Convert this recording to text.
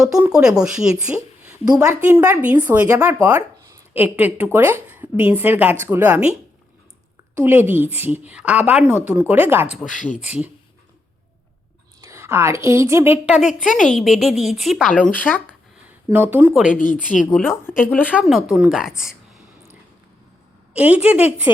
নতুন করে বসিয়েছি। দুবার তিনবার বিনস হয়ে যাবার পর একটু একটু করে বিনসের গাছগুলো আমি তুলে দিয়েছি, আবার নতুন করে গাছ বসিয়েছি। আর এই যে বেডটা দেখছেন, এই বেডে দিয়েছি পালং শাক, নতুন করে দিয়েছি এগুলো সব নতুন গাছ। এই যে দেখছেন।